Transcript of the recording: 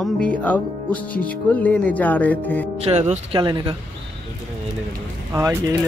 हम भी अब उस चीज को लेने जा रहे थे। चलो दोस्त, क्या लेने का? यही लेने। हाँ, यही।